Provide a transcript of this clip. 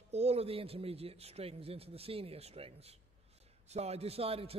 All of the intermediate strings into the senior strings. So I decided to